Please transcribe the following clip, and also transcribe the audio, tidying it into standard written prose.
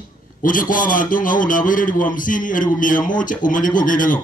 Oche kwa abanto ng'a oo nabaire 50,000, 100,000, omanye kogenda ng'a.